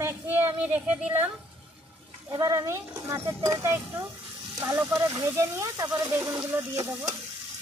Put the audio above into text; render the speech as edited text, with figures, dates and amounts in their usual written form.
মেখে আমি রেখে দিলাম। এবার আমি মাছের তেলটা একটু ভালো করে ভেজে নিয়ে তারপরে বেগুনগুলো দিয়ে দেবো।